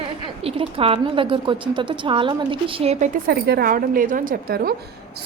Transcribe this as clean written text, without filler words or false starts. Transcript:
ఇక్కడ కార్నర్ దగ్గరకు వచ్చిన తర్వాత చాలామందికి షేప్ అయితే సరిగ్గా రావడం లేదు అని చెప్తారు.